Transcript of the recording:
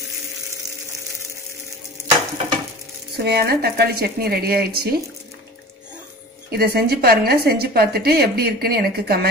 சுவையான தக்காளி சட்னி ரெடி ஆயிடுச்சு. இதை செஞ்சு பாருங்க. செஞ்சு பார்த்துட்டு எப்படி இருக்குன்னு எனக்கு கமெண்ட்.